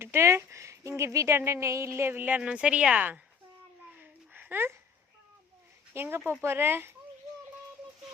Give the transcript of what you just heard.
விட்டுட்டு இங்கே வீட்டாண்ட நெய்யிலே விளையாடணும், சரியா? ஆ? எங்கே போக போகிற?